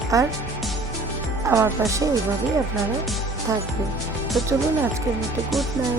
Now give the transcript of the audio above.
আর আমার পাশে এইভাবেই আপনারা থাকবেন। তো চলুন, আজকের মতো গুড নাইট।